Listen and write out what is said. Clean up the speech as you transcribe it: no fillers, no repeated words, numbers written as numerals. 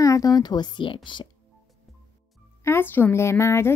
مردان توصیه می‌شه. از جمله مردان.